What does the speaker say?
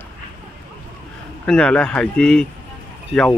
跟住咧係啲幼。